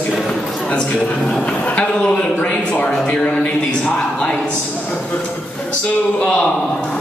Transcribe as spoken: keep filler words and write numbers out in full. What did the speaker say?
Good. That's good. Having a little bit of brain fart up here underneath these hot lights. So, um,